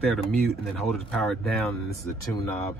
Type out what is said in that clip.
There to mute and then hold it to power it down. And this is a tune knob.